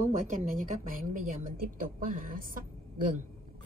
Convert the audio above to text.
Bốn quả chanh này nha các bạn. Bây giờ mình tiếp tục quá hả, sắc gừng.